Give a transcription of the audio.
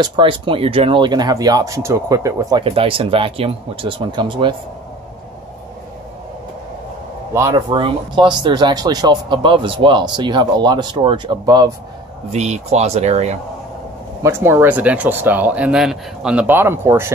This price point, you're generally going to have the option to equip it with like a Dyson vacuum, which this one comes with. A lot of room. Plus, there's actually a shelf above as well, so you have a lot of storage above the closet area. Much more residential style. And then on the bottom portion,